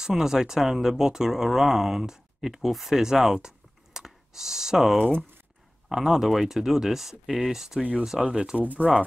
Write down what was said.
As soon as I turn the bottle around, it will fizz out. So another way to do this is to use a little brush.